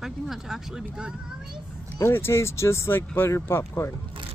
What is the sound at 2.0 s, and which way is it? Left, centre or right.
Speech, left.